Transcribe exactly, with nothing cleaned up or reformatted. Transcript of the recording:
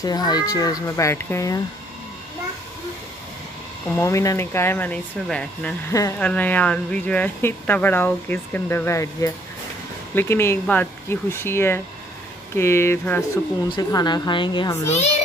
High chairs में बैठ गए हैं। मोमिना ने कहा है मैंने इसमें बैठना है और नयान भी जो है इतना बड़ा होके इसके अंदर बैठ गया। लेकिन एक बात की खुशी है कि थोड़ा सुकून से खाना खाएंगे हम लोग।